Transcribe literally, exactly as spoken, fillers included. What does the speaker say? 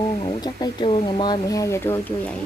Ngủ chắc tới trưa ngày mai mười hai giờ trưa chưa dậy.